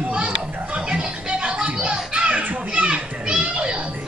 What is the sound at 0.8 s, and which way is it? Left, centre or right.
Music, right.